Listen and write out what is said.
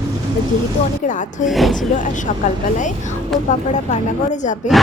যেহেতু অনেক রাত হয়ে গেছিলো আর সকালবেলায় ওর পাপারা পানাগড়ে যাবে।